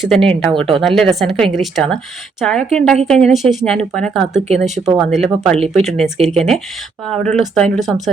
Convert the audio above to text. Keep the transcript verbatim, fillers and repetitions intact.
തന്നെ ഉണ്ടാവും കേട്ടോ. നല്ല രസം, എനിക്ക് ഭയങ്കര ഇഷ്ടമാണ്. ചായയൊക്കെ ഉണ്ടാക്കി കഴിഞ്ഞതിന് ശേഷം ഞാൻ ഉപ്പാനെ കാത്തുനിൽക്കുകയെന്ന് വെച്ചാൽ ഇപ്പോൾ വന്നില്ല. അപ്പോൾ പള്ളിയിൽ പോയിട്ടുണ്ട് നിസ്കരിക്കാൻ. അപ്പോൾ അവിടെയുള്ള ഉസ്താദിനോട് സംസാരിച്ചു.